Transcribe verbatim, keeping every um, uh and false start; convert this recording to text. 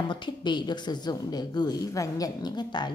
Một thiết bị được sử dụng để gửi và nhận những cái tài.